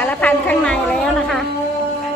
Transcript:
ารพันข้างในแล้วนะคะ